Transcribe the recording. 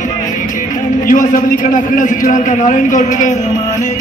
ಯುವ ಸಬಲೀಕರಣ ಕ್ರೀಡಾ ಸಚಿವರಾದಂಥ ನಾರಾಯಣಗೌಡರಿಗೆ.